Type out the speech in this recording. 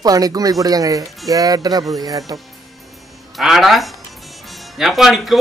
പണിക്കും പോയിക്കൂടെ ഞങ്ങൾ ഏട്ടനാ പോയി ഏട്ടൻ. ആടാ ഞാൻ പണിക്ക്.